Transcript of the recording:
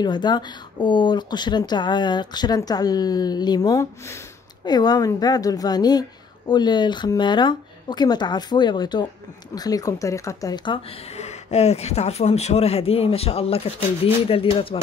وهذا والقشره نتاع الليمون. ايوا من بعد وال vanille والخماره. وكما تعرفوا الا بغيتو نخلي لكم الطريقة تعرفوها مشهورة هذه، ما شاء الله كتكون لذيذة لذيذة تبارك.